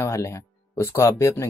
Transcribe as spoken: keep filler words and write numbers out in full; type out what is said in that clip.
वाले हैं उसको आप भी अपने।